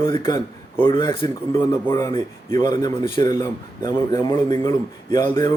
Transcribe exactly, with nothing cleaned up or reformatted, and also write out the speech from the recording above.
പ്രതിരോധിക്കാൻ Covid vaccine കൊണ്ടുവന്നപ്പോഴാണ് ഈ പറഞ്ഞ മനുഷ്യരെല്ലാം നമ്മളും നിങ്ങളും ഇയാൾ.